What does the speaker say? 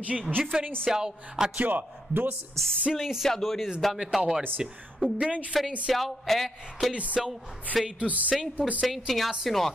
Diferencial aqui, ó, dos silenciadores da Metal Horse. O grande diferencial é que eles são feitos 100% em aço inox.